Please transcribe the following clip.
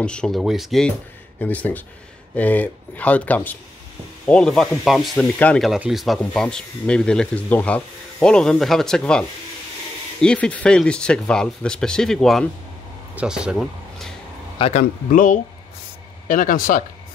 On the wastegate and these things. How it comes. All the vacuum pumps, the mechanical at least vacuum pumps, maybe the electrics don't have, all of them, they have a check valve. If it failed this check valve, the specific one, just a second, I can blow and I can suck.